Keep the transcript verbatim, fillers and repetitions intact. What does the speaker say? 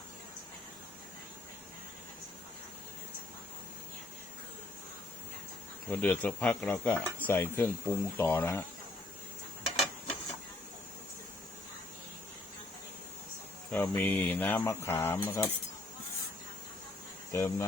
พอเดือดสักพักเราก็ใส่เครื่องปรุงต่อนะฮะ ก็มีน้ำมะขามนะครับ เติมน้